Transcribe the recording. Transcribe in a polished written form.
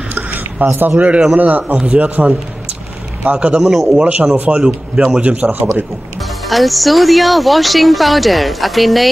ستاسو ډېره ډېره مننه زیات خان. قدمنو وړه شان وفالو، بیا ملزم سره خبرې کوو. السودیا واشنگ پاؤڈر اپنے نئے۔